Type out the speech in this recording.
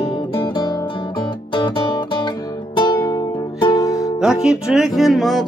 I keep drinking malt.